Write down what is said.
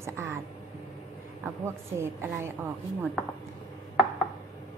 สะอาด เอาพวกเศษอะไรออกให้หมด